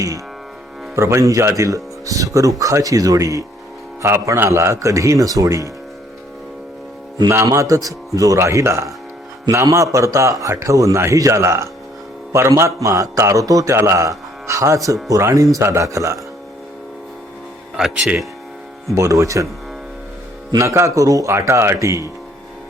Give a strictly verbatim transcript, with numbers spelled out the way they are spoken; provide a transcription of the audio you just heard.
प्रपंचातील सुखदुःखाची जोडी आपणाला कधी न सोडी. नामातच जो राहिला, नामापरता आठव नाही ज्याला, परमात्मा तारतो त्याला, हाच पुराणींचा दाखला. आजचे बोधवचन. नका करू आटाआटी.